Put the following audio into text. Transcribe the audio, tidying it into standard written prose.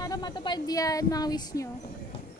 Sana matupad yan, mga wish nyo.